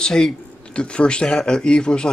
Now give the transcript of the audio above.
Say the first Eve was